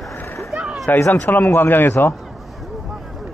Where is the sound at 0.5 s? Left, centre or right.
Centre.